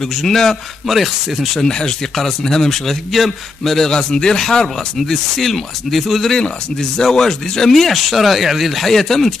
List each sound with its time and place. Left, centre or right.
0.0 s speech: centre
0.8 s a man's voice: centre
1.5 s a man's voice: centre
3.9 s a man's voice: centre
6.3 s speech: centre